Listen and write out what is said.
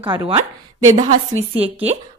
කරුවන් 2021.